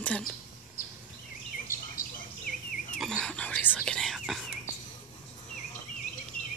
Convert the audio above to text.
I don't know what he's looking at.